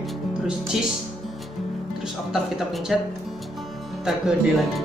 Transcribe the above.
Terus cis, terus oktav kita pencet, kita ke D lagi.